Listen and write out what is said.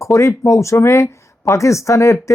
খরিফ মৌসুমে পাকিস্তানের।